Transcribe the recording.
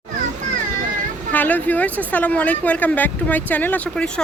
Hello viewers, আসসালামু আলাইকুম, welcome back to my channel. আশা করি।